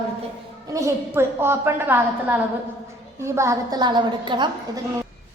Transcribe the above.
ഇനി ഹിപ്പ് ഓപ്പണിന്റെ ഭാഗത്തുള്ള അളവ്, ഈ ഭാഗത്തുള്ള അളവെടുക്കണം. ഇത്.